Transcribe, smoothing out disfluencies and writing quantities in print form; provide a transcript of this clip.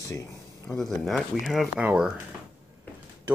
See, other than that, we have our